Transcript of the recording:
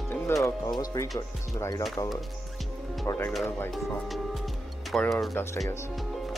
I think the cover is pretty good. This is the Rider cover. Protect the bike from quite a lot of dust, I guess.